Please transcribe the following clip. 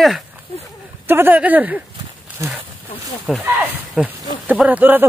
Cepat, cepat kejar. Cepat, Ratu, Ratu.